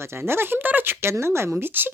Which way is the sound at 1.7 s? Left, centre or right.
Right.